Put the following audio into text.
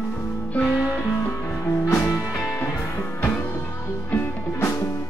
(no speech)